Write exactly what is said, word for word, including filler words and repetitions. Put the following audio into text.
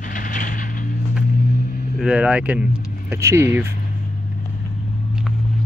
that I can achieve.